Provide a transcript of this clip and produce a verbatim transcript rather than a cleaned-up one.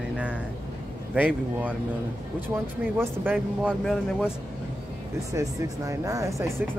ninety-nine. Baby watermelon. Which one to me? What's the baby watermelon and what's this says six ninety-nine. It says six.